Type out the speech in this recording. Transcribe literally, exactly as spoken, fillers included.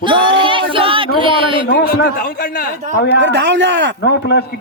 No ball आणि no plus. धावून काढ ना. पाहूया. धाव ना. No plus.